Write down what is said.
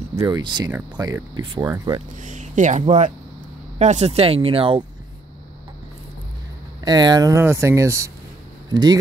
really seen her play it before, but yeah, but that's the thing, you know. And another thing is, do you